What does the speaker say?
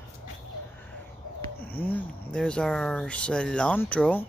There's our cilantro.